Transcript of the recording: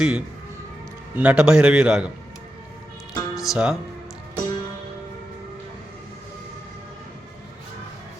నటభైరవి రాగం. స.